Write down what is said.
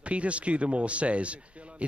Peter Scudamore says.